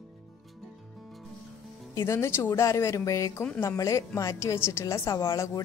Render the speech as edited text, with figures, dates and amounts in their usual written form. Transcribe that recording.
ഇതൊന്ന് ചൂടാറി വരുമ്പോഴേക്കും നമ്മൾ മാറ്റി വെച്ചിട്ടുള്ള സവാള കൂടെ